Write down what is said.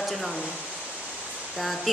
चुनाव में।